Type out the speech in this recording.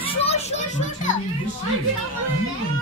Returning this year.